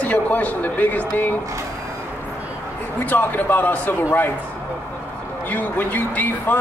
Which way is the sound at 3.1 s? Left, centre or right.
Left.